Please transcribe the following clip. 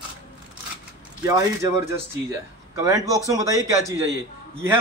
क्या ही जबरदस्त चीज है। कमेंट बॉक्स में बताइए क्या चीज है ये। ये है।